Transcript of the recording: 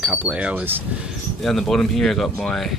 Couple of hours. Down the bottom here I got my